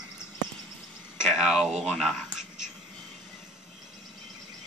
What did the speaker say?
Cow or an ox.